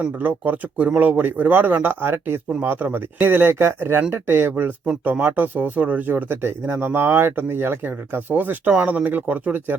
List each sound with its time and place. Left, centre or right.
0.2 s speech: right